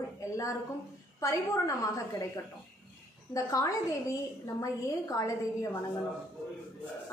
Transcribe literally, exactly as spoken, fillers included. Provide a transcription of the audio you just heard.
எல்லாருக்கும் பரிபூரணமாக கிடைக்கட்டும். இந்த காளதேவி, நம்ம ஏன் காளதேவியை வணங்கணும்?